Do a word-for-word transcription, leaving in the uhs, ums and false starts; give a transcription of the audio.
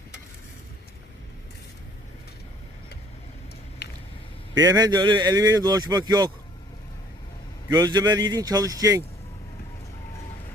Beyefendi öyle elini dolaşmak yok. Gözlemeleri yedin çalışacaksın.